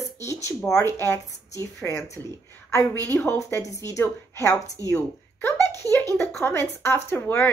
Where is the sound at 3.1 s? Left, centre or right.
Left.